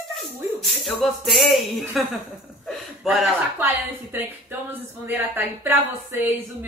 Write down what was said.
Bagulho. Eu gostei! Bora lá. Chacoalha nesse trem. Então vamos responder a tag pra vocês. O meu